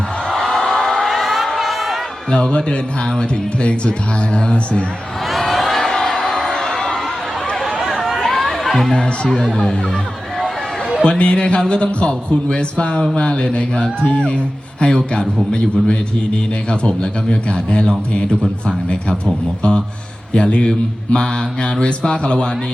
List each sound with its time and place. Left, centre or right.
0.3 s music: centre
1.0 s a sound: centre
2.3 s a man's voice: left
5.3 s a sound: centre
5.8 s a sound: centre
6.5 s crowd: centre
7.8 s chatter: centre
8.9 s a man's voice: centre
9.4 s speech: centre
11.0 s a man's voice: left